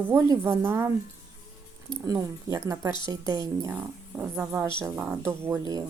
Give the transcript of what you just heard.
Доволі вона, ну, як на перший день, заважила доволі.